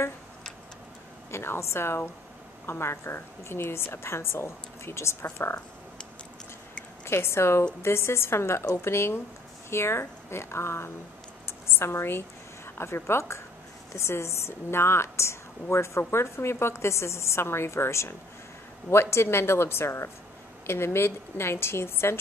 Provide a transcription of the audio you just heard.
And also a marker. You can use a pencil if you just prefer. Okay, so this is from the opening here, summary of your book. This is not word for word from your book. This is a summary version. What did Mendel observe? In the mid-19th century,